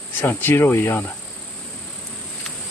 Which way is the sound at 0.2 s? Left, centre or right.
Left.